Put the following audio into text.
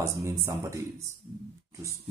Means somebody is just.